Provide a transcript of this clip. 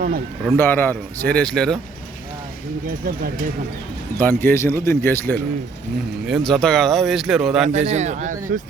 2 6 6 సేరేసలేరు. దానికి వేసిండ్రు, దీనికి వేసలేరు. ఏం జత కాదా? వేసలేరు, దానికి వేసిండ్రు.